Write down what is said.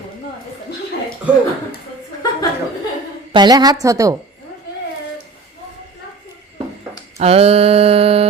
Pais lawm hab txhua tus.